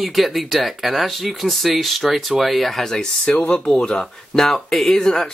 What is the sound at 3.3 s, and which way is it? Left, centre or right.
Speech, left.